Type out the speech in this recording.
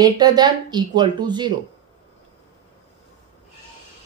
Greater than equal to 0.